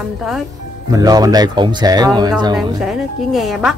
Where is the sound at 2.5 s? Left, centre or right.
Centre.